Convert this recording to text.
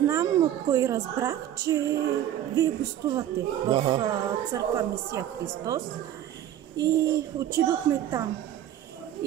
Знам от кой разбрах, че вие гостувате в църква Месия Христос и отидохме там.